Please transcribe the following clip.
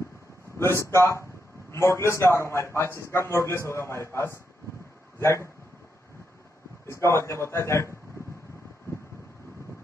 तो इसका मॉडुलस क्या होगा हमारे पास, इसका मॉडुलस होगा हमारे पास z, इसका मतलब होता है z।